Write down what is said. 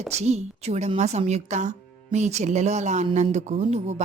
వచ్చి, చూడమ్మా సంయుక్త, మీ చెల్లెలు అలా అన్నందుకు నువ్వు.